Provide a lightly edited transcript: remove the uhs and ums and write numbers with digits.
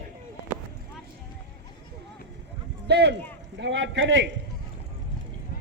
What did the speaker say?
2 धावा खाली.